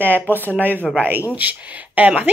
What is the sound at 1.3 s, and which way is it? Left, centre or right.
Speech, right.